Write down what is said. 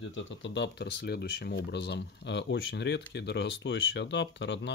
Этот адаптер следующим образом. Очень редкий, дорогостоящий адаптер.